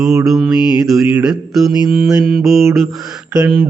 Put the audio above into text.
ഏതൊരിടത്തു നിന്നൻപോടു.